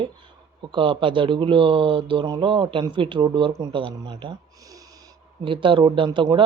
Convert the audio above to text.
ఒక 10 అడుగుల దూరంలో 10 ఫీట్ రోడ్డు వరకు ఉంటుంది అన్నమాట. మిగతా రోడ్డు అంతా కూడా.